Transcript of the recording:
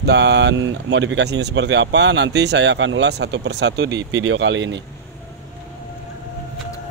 Dan modifikasinya seperti apa, nanti saya akan ulas satu persatu di video kali ini.